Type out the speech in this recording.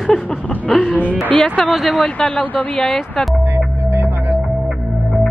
Y ya estamos de vuelta en la autovía esta. Sí, estoy yendo a casa.